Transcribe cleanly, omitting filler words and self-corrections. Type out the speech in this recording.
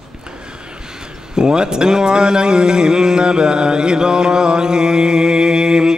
واتل عليهم نبأ إبراهيم.